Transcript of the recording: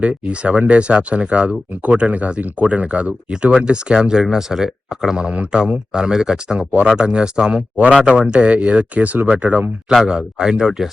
ఈ 7 days apps అని కాదు, ఇంకోటని కాదు, ఇంకోటని కాదు, ఎటువంటి స్కామ్ జరిగినా సరే అక్కడ మనం ఉంటాము. దాని మీద ఖచ్చితంగా పోరాటం చేస్తాము. పోరాటం అంటే ఏదో కేసులు పెట్టడం ఇట్లా కాదు, ఫైండ్ అవుట్ చేస్తాం.